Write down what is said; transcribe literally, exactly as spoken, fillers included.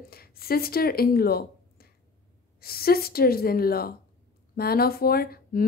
Sister-in-law, sisters-in-law. Man of war.